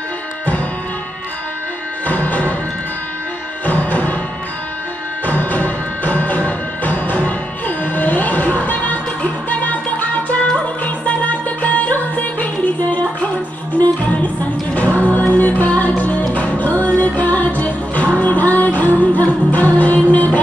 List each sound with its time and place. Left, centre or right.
2.0 s music: left
3.6 s music: left
5.2 s music: left
13.7 s music: left